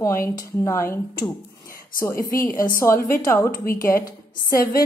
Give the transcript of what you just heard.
0.92. So if we solve it out, we get 7.